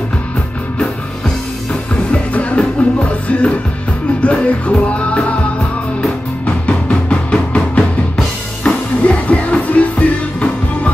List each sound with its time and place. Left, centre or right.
2.3 s music: left
7.1 s music: left